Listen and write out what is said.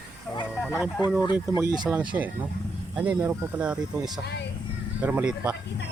So, malaking puno rito, mag-iisa lang siya eh, no? Ay, hindi, meron pa pala rito isa. Pero maliit pa.